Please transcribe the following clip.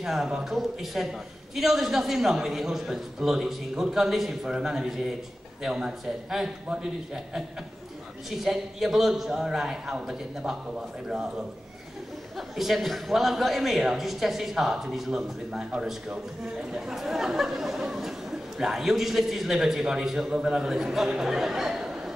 Harbottle. He said, do you know there's nothing wrong with your husband's blood? It's in good condition for a man of his age. The old man said, huh? What did he say? She said, your blood's all right, Albert, in the bottle what they brought, love. He said, well, I've got him here. I'll just test his heart and his lungs with my horoscope. He said, right, you just lift his liberty bodies up, love, we'll have a listen to him.